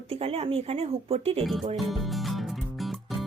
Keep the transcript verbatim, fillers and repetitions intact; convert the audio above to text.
পরবর্তীকালে আমি এখানে হুক পট্টি রেডি করে নেব।